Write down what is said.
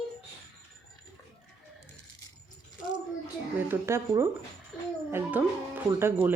ভেতরটা পুরো একদম ফুলটা গলে।